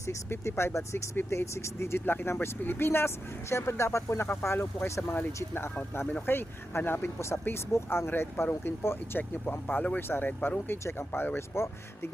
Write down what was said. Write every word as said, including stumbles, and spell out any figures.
six fifty-five at six fifty-eight, six-digit lucky numbers Pilipinas. Siyempre dapat po naka-follow po kayo sa mga legit na account namin, okay? Hanapin po sa Facebook ang Red Parunquin po. I-check nyo po ang followers sa Red Parunquin. Check ang followers po. Tignan